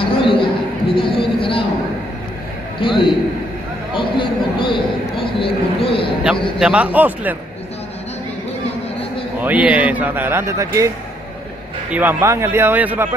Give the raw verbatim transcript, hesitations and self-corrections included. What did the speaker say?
Arroyo, Picasso de Nicaragua. Kelly, Osler Montoya, Osler Montoya. Se llama Osler. Oye, Sabana Grande está aquí. Y Bambán el día de hoy ese papel.